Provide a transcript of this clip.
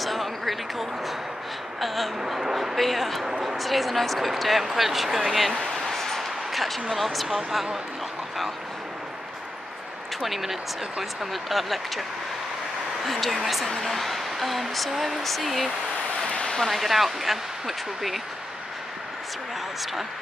So I'm really cold. But yeah, today's a nice quick day. I'm quite literally going in, catching the last half hour, not half hour, 20 minutes of my lecture and doing my seminar. So I will see you when I get out again, which will be 3 hours time.